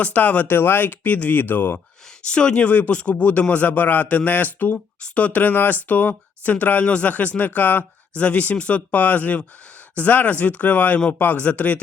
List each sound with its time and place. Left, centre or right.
0.0 s speech: left
0.4 s speech: left
2.2 s speech: centre